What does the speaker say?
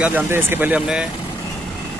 आप जानते हैं इसके पहले हमने।